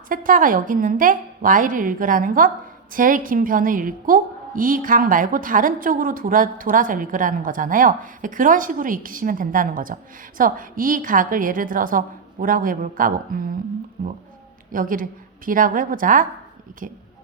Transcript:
세타가 여기 있는데 y를 읽으라는 건 제일 긴 변을 읽고 이 각 말고 다른 쪽으로 돌아서 읽으라는 거잖아요. 그런 식으로 익히시면 된다는 거죠. 그래서 이 각을 예를 들어서 뭐라고 해볼까? 뭐 여기를 B라고 해보자. 이렇게.